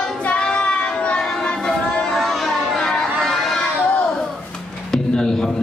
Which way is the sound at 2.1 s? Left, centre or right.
Centre.